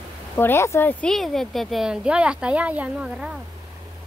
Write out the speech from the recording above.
Por eso, sí, desde hoy hasta allá ya no agarraba.